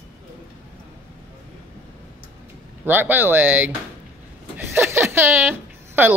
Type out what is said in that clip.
Right by leg. I